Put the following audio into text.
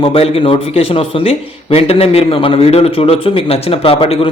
మొబైల్కి నోటిఫికేషన్ వస్తుంది. వెంటనే మీరు మన వీడియోలు చూడొచ్చు. మీకు నచ్చిన ప్రాపర్టీ గురించి.